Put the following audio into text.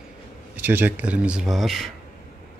İçeceklerimiz var.